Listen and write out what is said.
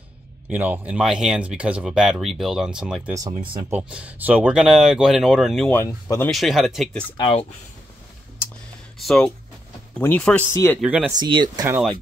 you know, in my hands because of a bad rebuild on something like this, something simple. So we're gonna go ahead and order a new one, but let me show you how to take this out. So when you first see it, you're gonna see it kind of like